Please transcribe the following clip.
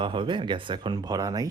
হবে, গ্যাস এখন ভরা নাই।